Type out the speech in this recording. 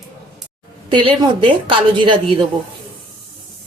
তেলের মধ্যে কালো জিরা দিয়ে দেবো।